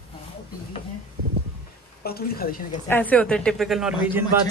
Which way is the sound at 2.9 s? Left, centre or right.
Centre.